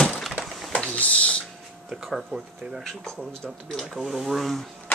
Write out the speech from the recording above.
This is the carport that they've actually closed up to be like a little room.